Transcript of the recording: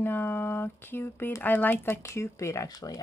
Cupid. I like that Cupid actually.